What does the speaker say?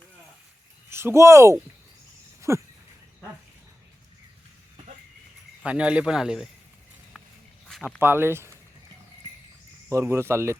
सुगो पाणीवाले पण आले बाई. आप्पा आले, वर गुरं चाललेत.